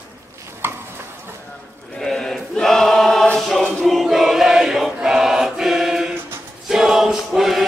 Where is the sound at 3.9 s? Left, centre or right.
Centre.